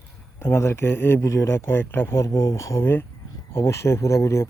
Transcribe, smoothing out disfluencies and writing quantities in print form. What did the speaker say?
তোমাদেরকে এই ভিডিওটা কয়েকটা পর্ব হবে, অবশ্যই পুরো ভিডিও।